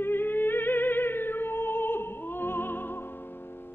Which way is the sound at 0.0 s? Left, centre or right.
Left.